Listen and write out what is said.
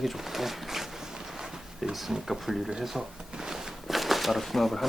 좋게 돼 있으니까 분리를 해서 따로 수납을.